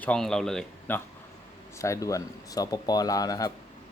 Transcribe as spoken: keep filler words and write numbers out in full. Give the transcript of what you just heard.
ช่องเราเลยเนาะ สายด่วนสปปลาวนะครับ